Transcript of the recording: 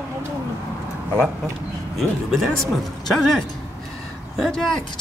Olha lá, ó. Viu? Ele obedece, mano. Tchau, Jack. É, Jack.